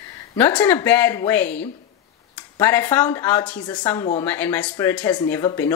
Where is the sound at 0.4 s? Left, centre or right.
Centre.